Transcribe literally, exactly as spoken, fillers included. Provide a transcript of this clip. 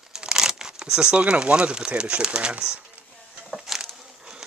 It's the slogan of one of the potato chip brands.